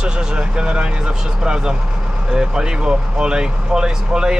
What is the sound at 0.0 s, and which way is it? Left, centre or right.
Speech, right.